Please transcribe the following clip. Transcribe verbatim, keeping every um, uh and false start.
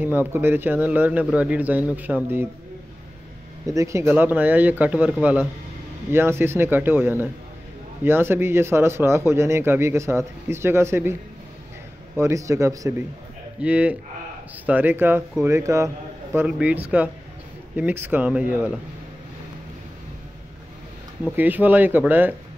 मैं आपको मेरे channel learn embroidery design में खुशामदीद। ये देखिए गला बनाया, ये कट वर्क वाला, यहाँ से इसने कटे हो जाना है, यहाँ से भी ये सारा सुराख हो जाने है काविये के साथ, इस जगह से भी और इस जगह से भी। ये सितारे का, कोरे का, पर्ल बीड्स का ये मिक्स काम है। ये वाला मुकेश वाला ये कपड़ा है।